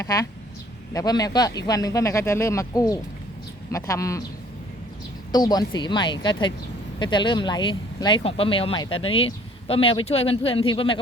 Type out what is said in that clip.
นะคะ เดี๋ยวป้าแมวก็อีกวันหนึ่งป้าแมวก็จะเริ่มมากู้ มาทำ ตู้บอนสีใหม่ก็จะเริ่มไลฟ์ของป้าแมวใหม่แต่ตอนนี้ป้าแมวไปช่วยเพื่อนๆทีป้าแมวก็